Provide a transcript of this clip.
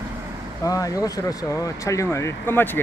이것으로서 촬영을 끝마치겠습니다.